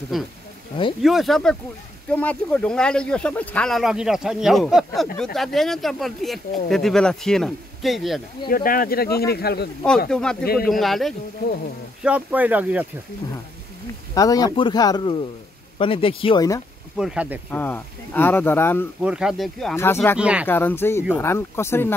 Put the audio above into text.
है। यो सबै त्यो माथिको ढुङ्गाले यो सबै छाला लगिरहेछ नि हौ। जुत्ता थिएन, चप्पल थिएन, त्यति बेला थिएन, केही थिएन। यो डाँडातिर गिङ्ग्री खालको त्यो माथिको ढुङ्गाले सबै लगिरहेको थियो। आज यहाँ पुर्खाहरू पनि देखियो होइन? पुर्खा देखियो। आएर धरान पुर्खा देखियो। खास राख्नुको कारण चाहिँ धरान कसरी।